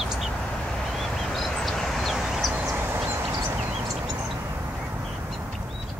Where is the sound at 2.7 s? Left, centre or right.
Right.